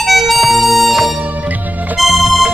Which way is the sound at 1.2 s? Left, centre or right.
Right.